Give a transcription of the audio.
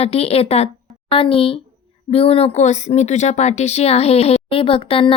येतात आणि भिवू नकोस, मी तुझ्या पाठीशी आहे. भक्तांना.